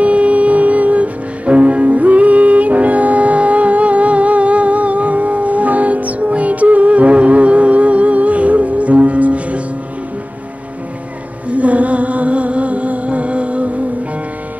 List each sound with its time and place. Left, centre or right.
0.0 s music: right
11.4 s music: right